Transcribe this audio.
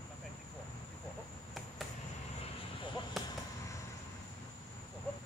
Bang, 3, 4, 3, 4, hook. 3, 4, hook. 3, 4, hook.